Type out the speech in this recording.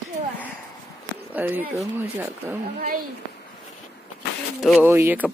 अभी कम हो जाएगा। तो ये।